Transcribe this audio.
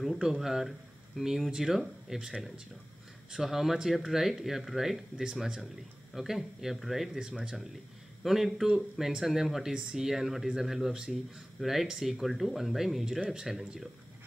Root over mu 0 epsilon 0. So how much you have to write? You have to write this much only. Okay, you have to write this much only. No need to mention them what is C and what is the value of C. You write C equal to 1 by mu 0 epsilon 0.